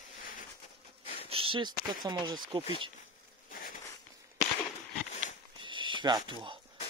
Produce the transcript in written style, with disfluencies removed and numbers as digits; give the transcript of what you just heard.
Wszystko, co może skupić światło.